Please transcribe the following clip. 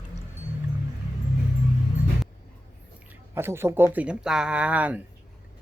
ปลาทูทรงกลมสีน้ำตาล